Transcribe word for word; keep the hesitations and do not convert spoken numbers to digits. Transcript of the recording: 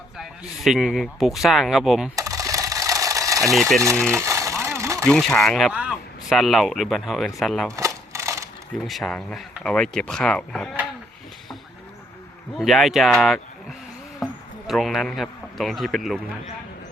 สิ่งปลูกสร้างครับผม อันนี้เป็น ยุ้งฉางครับซันเหล่าหรือบรรเทาเอิญซันเหล่าครับ ยุ้งฉางนะเอาไว้เก็บข้าวนะครับ ย้ายจาก ตรงนั้นครับ ตรงที่เป็นหลุมนะ